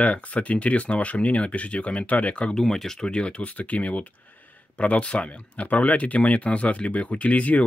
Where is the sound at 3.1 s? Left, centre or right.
Left.